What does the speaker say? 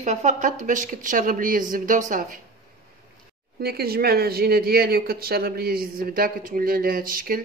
فقط باش كتشرب ليا الزبدة وصافي. ملي كنجمع العجينة ديالي وكتشرب ليا الزبدة كتولي على هذا الشكل.